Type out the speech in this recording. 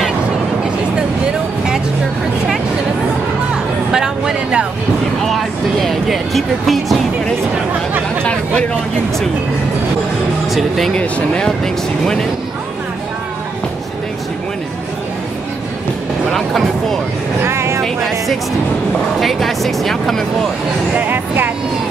It's just a little extra protection, a little plus. But I'm winning though. Oh, yeah. Keep it PG for this one. I'm trying to put it on YouTube. See, the thing is, Chanel thinks she winning. Oh my God. She thinks she winning. But I'm coming forward. I am Kate got 60. Kate got 60. I'm coming forward. The S got